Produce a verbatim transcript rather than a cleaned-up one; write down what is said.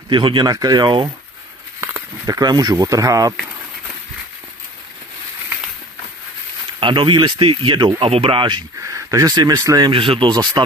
Ty hodně na, jo. Takhle můžu otrhat. A nový listy jedou a obráží. Takže si myslím, že se to zastaví.